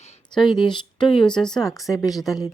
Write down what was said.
So ಇದಿಷ್ಟು uses ಅಗಸೆ ಬೀಜದಲ್ಲಿದೆ.